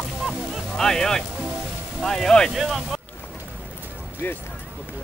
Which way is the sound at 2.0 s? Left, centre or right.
Centre.